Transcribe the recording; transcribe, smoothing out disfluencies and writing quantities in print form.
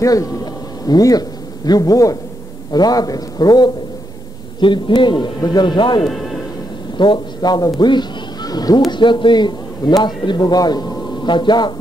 Милосердие, мир, любовь, радость, кротость, терпение, воздержание, то, стало быть, Дух Святый в нас пребывает, хотя